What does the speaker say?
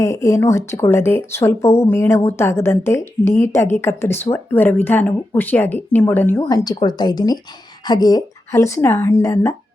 ಏನೂ ಹಚ್ಚಿಕೊಳ್ಳದೆ, ಸ್ವಲ್ಪವೂ ಮೇಣವೂ ತಾಗದಂತೆ ನೀಟಾಗಿ ಕತ್ತರಿಸುವ ಇವರ ವಿಧಾನವು ಖುಷಿಯಾಗಿ ನಿಮ್ಮೊಡನೆಯೂ ಹಂಚಿಕೊಳ್ತಾ ಇದ್ದೀನಿ. ಹಾಗೆಯೇ ಹಲಸಿನ ಹಣ್ಣನ್ನು.